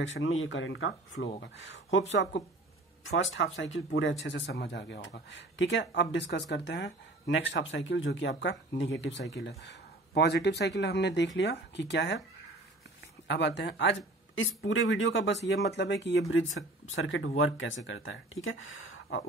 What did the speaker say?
Direction में ये current का फ्लो होगा। होप सो आपको first half cycle पूरे अच्छे से समझ आ गया होगा। ठीक है, अब डिस्कस करते हैं next half cycle जो कि आपका निगेटिव साइकिल है। पॉजिटिव साइकिल हमने देख लिया कि क्या है। अब आते हैं, आज इस पूरे वीडियो का बस ये मतलब है कि ये bridge circuit work कैसे करता है। ठीक है,